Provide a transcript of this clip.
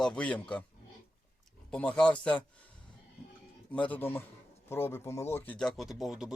Виємка. Помахався методом проби помилок і, дякувати Богу, добив.